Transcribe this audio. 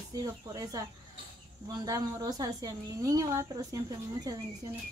Por esa bondad amorosa hacia mi niño, ¿va? Pero siempre muchas bendiciones.